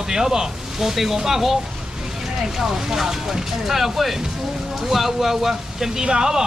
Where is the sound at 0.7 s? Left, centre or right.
Centre.